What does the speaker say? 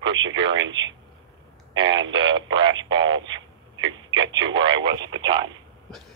Perseverance and brass balls to get to where I was at the time.